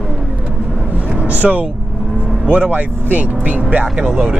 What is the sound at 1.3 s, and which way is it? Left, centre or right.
Vehicle, right.